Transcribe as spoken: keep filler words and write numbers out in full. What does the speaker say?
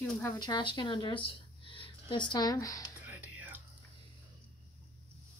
You have a trash can under us this time. Good idea.